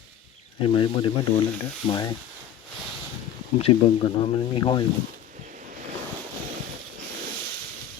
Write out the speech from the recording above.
ไอ้ไหมบ่ได้มาโดนแล้วเด้อหมาย ผมสิเบิ่งก่อนว่ามันมีห้อยบ่